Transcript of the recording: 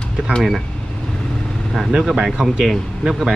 Cái thân này nè. Nếu các bạn không chèn, nếu các bạn.